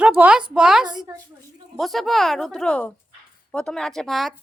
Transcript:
বস বস, বসে পড় রুদ্র। প্রথমে আছে ভাত।